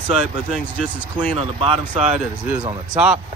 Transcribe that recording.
Site, but things just as clean on the bottom side as it is on the top.